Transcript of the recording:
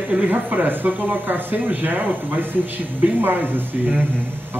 Ele refresca. Se eu colocar sem o gel, tu vai sentir bem mais assim. A